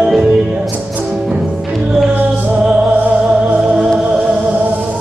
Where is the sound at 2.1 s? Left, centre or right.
Right.